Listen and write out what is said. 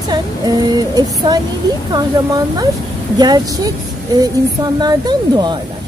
Efsanevi kahramanlar gerçek insanlardan doğarlar.